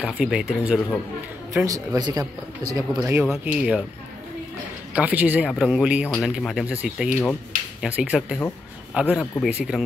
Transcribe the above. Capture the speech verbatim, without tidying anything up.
काफ़ी बेहतरीन ज़रूर हो। फ्रेंड्स, वैसे कि आप जैसे कि आपको पता ही होगा कि काफ़ी चीज़ें आप रंगोली ऑनलाइन के माध्यम से सीखते ही हो या सीख सकते हो। अगर आपको बेसिक रंग।